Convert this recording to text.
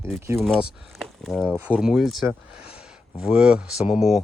який у нас формується в самому.